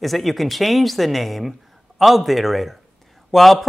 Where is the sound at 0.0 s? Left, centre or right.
Centre.